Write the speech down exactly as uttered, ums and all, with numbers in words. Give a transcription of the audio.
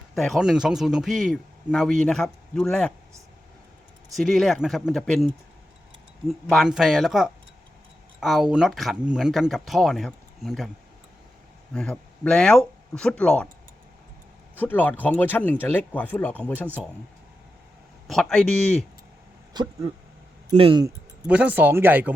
แต่ของ หนึ่งสองศูนย์ ของพี่นาวีนะครับ รุ่นแรก ซีรีส์แรกนะครับ มันจะเป็นบาน flare แล้วก็เอาน็อตขันเหมือนกันกับท่อนะครับ เหมือนกันนะครับ แล้วฟุตหลอด ฟุตหลอดของเวอร์ชันหนึ่งจะเล็กกว่าฟุตหลอดของเวอร์ชันสอง port ID ฟุตหนึ่งเวอร์ชันสองใหญ่กว่า